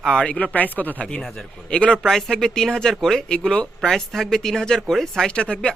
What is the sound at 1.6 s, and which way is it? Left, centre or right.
Speech, centre.